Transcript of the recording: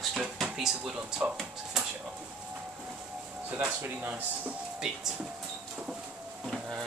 Extra piece of wood on top to finish it off. So that's really nice bit.